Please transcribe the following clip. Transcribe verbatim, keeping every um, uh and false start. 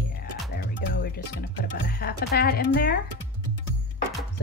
Yeah, there we go. We're just gonna put about a half of that in there. So